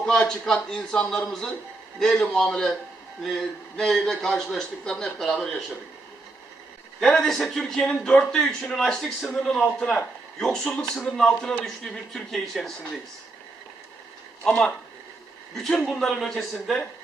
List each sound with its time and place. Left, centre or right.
0.0 s a man's voice: centre
7.0 s a man's voice: centre
11.6 s a man's voice: centre
14.4 s a man's voice: centre